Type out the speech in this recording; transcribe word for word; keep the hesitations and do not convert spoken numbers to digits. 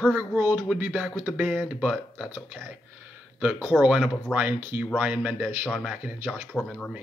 Perfect world would be back with the band, but that's okay. The core lineup of Ryan Key, Ryan Mendez, Sean Mackin, and Josh Portman remain.